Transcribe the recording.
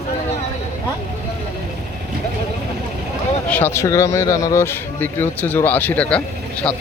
700 গ্রামের আনারস বিক্রি হচ্ছে জোড়া 80 টাকা।